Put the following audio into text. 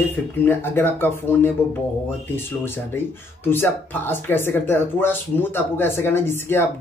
15 में अगर आपका फ़ोन है वो बहुत ही स्लो चल रही तो उसे आप फास्ट कैसे करते हैं, पूरा स्मूथ आपको कैसे करना है जिससे आप।